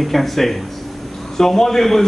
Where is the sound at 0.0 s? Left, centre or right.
Centre.